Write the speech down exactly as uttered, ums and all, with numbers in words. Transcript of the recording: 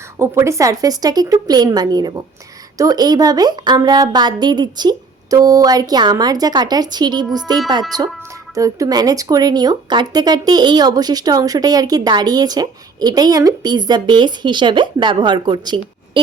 ওপরে সারফেসটাকে একটু প্লেন বানিয়ে নেব। তো এইভাবে আমরা বাদ দিয়ে দিচ্ছি। তো আর কি আমার যা কাটার ছিঁড়ি বুঝতেই পারছো, তো একটু ম্যানেজ করে নিও। কাটতে কাটতে এই অবশিষ্ট অংশটাই আর কি দাঁড়িয়েছে, এটাই আমি পিৎজা বেস হিসাবে ব্যবহার করছি।